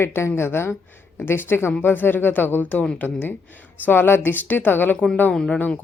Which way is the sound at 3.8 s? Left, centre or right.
Left.